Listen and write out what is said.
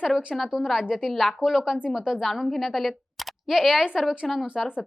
सर्वेक्षणातून राज्यातील लाखो लोकांची मतं जाणून घेण्यात आली आहेत. या AI सर्वेक्षणानुसार.